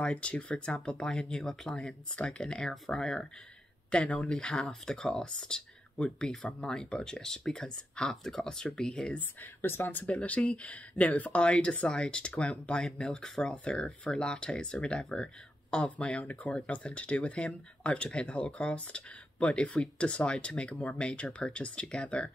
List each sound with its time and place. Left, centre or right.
0.0 s speech: left
9.1 s speech: left
10.2 s speech: left